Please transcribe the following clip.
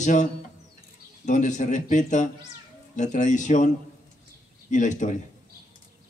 Donde se respeta la tradición y la historia.